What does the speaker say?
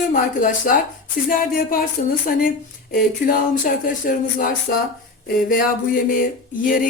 Arkadaşlar. Sizler de yaparsanız hani kilo almış arkadaşlarımız varsa veya bu yemeği yiyerek.